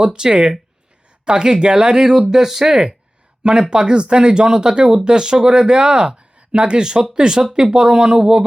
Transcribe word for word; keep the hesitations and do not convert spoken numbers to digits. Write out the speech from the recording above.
হচ্ছে, তাকে গ্যালারির উদ্দেশ্যে, মানে পাকিস্তানি জনতাকে উদ্দেশ্য করে দেয়া, নাকি সত্যি সত্যি পরমাণু?